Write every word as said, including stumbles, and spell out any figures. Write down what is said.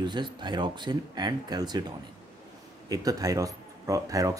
Produces thyroxine and calcitonin. एक तो thyroxine.